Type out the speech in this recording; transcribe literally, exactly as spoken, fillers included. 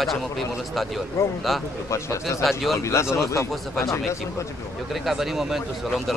Facem în primul rând stadion, da? Făcând stadion, gândul nostru a fost să facem echipă. Eu cred că a venit momentul să o luăm de la